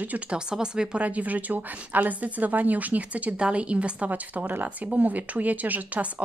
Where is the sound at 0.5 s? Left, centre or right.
Centre.